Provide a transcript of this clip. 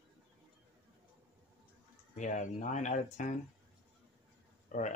We have 9 out of 10, or